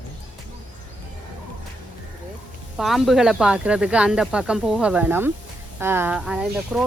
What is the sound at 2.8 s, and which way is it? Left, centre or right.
Speech, centre.